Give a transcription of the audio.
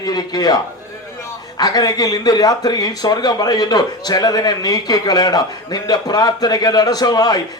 ഇരിക്കുക. അങ്ങനെയെങ്കിൽ ഇന്ന് രാത്രിയിൽ സ്വർഗം പറയുന്നു, ചിലതിനെ നീക്കിക്കളയണം. നിന്റെ പ്രാർത്ഥനയ്ക്ക് തടസ്സമായി.